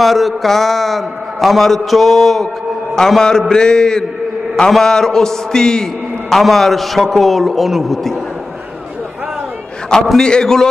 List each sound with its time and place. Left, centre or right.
0.0 s a man's voice: centre
9.9 s a man's voice: centre